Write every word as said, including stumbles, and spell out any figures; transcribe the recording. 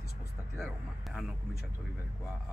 Spostati da Roma, hanno cominciato a vivere qua.